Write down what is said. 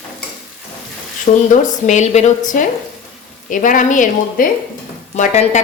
সুন্দর স্মেল বেরোচ্ছে। এবার আমি এর মধ্যে মাটনটা।